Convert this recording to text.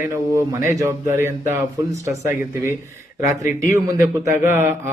ನೋವು, ಮನೆ ಜವಾಬ್ದಾರಿ ಅಂತ ಫುಲ್ ಸ್ಟ್ರೆಸ್ ಆಗಿರ್ತೀವಿ. ರಾತ್ರಿ ಟಿವಿ ಮುಂದೆ ಕೂತಾಗ.